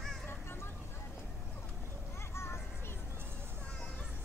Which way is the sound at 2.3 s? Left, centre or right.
Left.